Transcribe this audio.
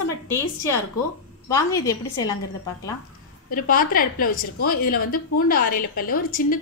நம்ம டேஸ்டியாக இருக்கும். வாங்க இது எப்படி செய்யலாங்கிறத பார்க்கலாம். ஒரு பாத்திரம் அடுப்பில் வச்சுருக்கோம். இதில் வந்து பூண்டு 6-7 பல்லு, ஒரு சின்ன